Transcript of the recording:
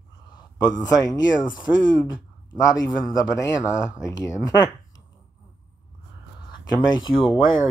But the thing is, food, not even the banana, again, can make you aware.